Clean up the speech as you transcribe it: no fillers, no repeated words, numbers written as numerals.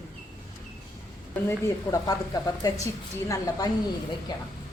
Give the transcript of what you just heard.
ഒന്ന് ഇതിൽ കൂടെ പതുക്കെ പതുക്കെ ചിറ്റി നല്ല ഭംഗിയിൽ വെക്കണം.